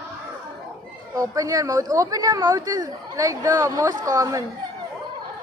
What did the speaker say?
Open your mouth. Open your mouth is like the most common.